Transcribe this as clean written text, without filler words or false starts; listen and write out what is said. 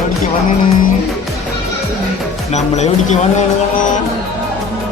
എവിടേക്ക് വന്നാണ്? നമ്മളെ എവിടേക്ക് വന്നാണ്?